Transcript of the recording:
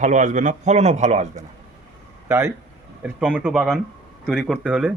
ভালো আসবে না, ফলনও ভালো আসবে না। তাই টমেটো বাগান তৈরি করতে হলে।